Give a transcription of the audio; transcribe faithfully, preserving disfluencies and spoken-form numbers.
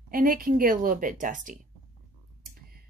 and it can get a little bit dusty.